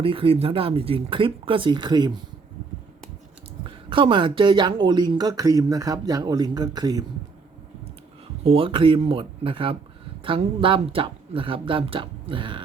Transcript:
นี่ครีมทั้งด้ามจริงๆคลิปก็สีครีม เข้ามาเจอยาง O-ring ก็ครีมนะครับยาง O-ring ก็ครีม หัวครีมหมดนะครับ ทั้งด้ามจับนะครับ ด้ามจับนะ